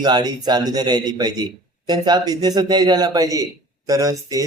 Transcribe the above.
गाडी चालू नाही राहिली पाहिजे, त्यांचा बिझनेसच नाही झाला पाहिजे, तरच ते.